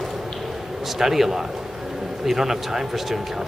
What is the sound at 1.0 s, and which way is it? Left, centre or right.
Speech, centre.